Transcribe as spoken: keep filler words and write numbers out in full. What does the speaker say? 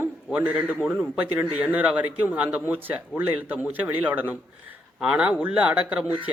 ஒன்று ரெண்டு மூணுன்னு முப்பத்தி ரெண்டு எண்ணுற வரைக்கும் அந்த மூச்சை, உள்ளே இழுத்த மூச்சை வெளியில் விடணும். ஆனால் உள்ளே அடக்கிற மூச்சு.